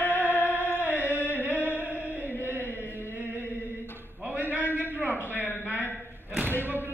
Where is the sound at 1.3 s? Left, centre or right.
Right.